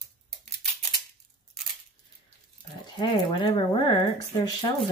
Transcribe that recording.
But hey, whatever works. There's shells